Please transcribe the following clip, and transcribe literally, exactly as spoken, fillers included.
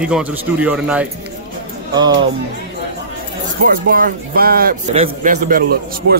He going to the studio tonight. Um, sports bar vibes. That's that's the better look. Sports.